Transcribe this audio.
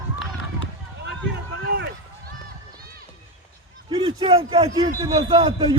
Кириченко один, ты назад даешь.